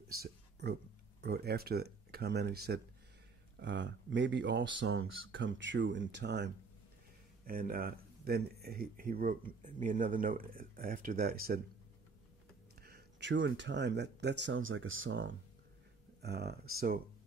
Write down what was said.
wrote after the comment, he said, maybe all songs come true in time. And then he wrote me another note after that. He said, true in time, that sounds like a song. So